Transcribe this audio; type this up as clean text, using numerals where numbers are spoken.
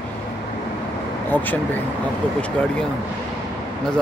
Auction पे आपको कुछ गाड़ियाँ नज़र।